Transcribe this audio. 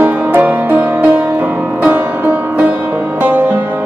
(no speech)